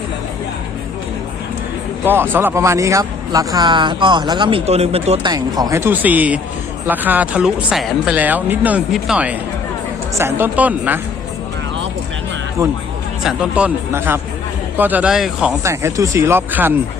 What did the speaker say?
ก็สำหรับประมาณนี้ครับ ราคาอ๋อแล้วก็มีอีกตัวหนึ่งเป็นตัวแต่งของ H2C ราคาทะลุแสนไปแล้วนิดนึงนิดหน่อย แสนต้นๆนะ นุ่นแสนต้นๆนะครับ ก็จะได้ของแต่ง H2C รอบคัน